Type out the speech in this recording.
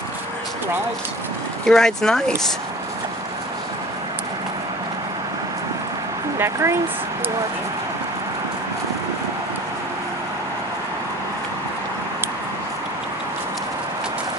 Rides. He rides nice. Neck reins? What?